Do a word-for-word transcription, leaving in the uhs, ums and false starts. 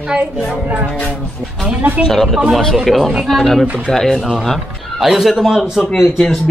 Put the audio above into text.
Sarap nito mga suki, oh. Maraming pagkain, oh ha. Ayos ito mga suki, change.